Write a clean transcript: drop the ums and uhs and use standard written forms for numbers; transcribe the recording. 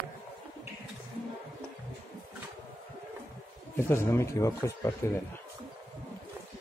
Esto, si no me equivoco, es parte de la...